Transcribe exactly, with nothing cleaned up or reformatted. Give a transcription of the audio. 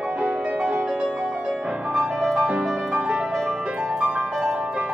(no speech)